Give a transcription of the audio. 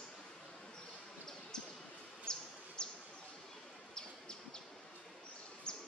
(no speech)